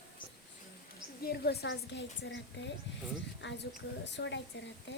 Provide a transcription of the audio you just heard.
दीर्घ श्वास घ्यायचं राहतंय, अजून सोडायचं राहतंय.